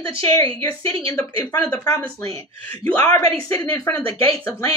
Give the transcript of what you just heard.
The chariot. You're sitting in front of the promised land. You already sitting in front of the gates of land.